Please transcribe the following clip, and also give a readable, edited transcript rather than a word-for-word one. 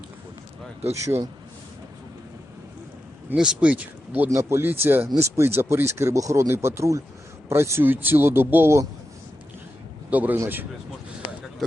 Так що не спить водна поліція, не спить Запорізький рибоохоронний патруль, працюють цілодобово. Доброї ночі.